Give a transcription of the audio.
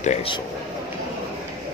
Teso.